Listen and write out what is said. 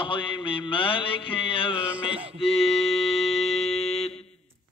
Rahim. Maliki yevmiddin.